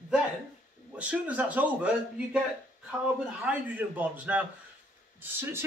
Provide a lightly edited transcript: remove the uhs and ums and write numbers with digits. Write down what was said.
Then, as soon as that's over, you get carbon-hydrogen bonds. Now,